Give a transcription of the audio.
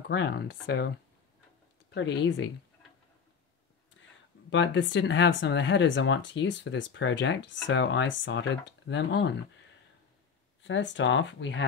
Ground, so it's pretty easy. But this didn't have some of the headers I want to use for this project, so I soldered them on. First off, we have